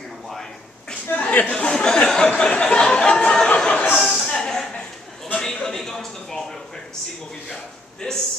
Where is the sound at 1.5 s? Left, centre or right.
Centre.